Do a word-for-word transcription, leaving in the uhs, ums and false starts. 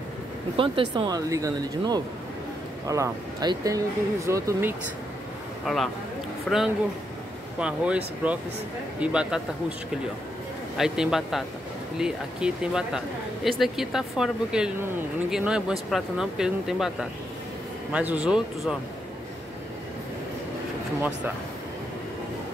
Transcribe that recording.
Enquanto eles estão ligando ali de novo, olha lá. Aí tem o do risoto mix. Olha lá, frango com arroz, brócolis e batata rústica ali, ó. Aí tem batata. Ali, aqui tem batata. Esse daqui tá fora porque ele não, ninguém, não é bom esse prato não, porque ele não tem batata. Mas os outros, ó, deixa eu te mostrar.